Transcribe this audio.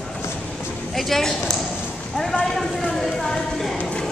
AJ, everybody come sit on this side of the net.